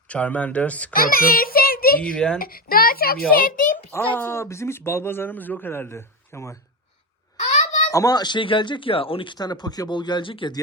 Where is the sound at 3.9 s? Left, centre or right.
Left.